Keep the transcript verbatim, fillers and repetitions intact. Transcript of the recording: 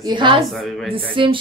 It has the same.